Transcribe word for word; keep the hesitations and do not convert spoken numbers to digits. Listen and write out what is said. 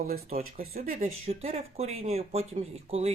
Листочка сюди, десь чотири вкорінюю, потім, коли